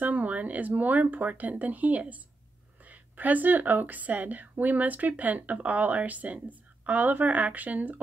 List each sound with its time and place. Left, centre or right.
0.0 s a woman's voice: right